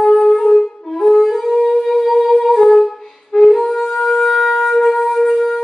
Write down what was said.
(no speech)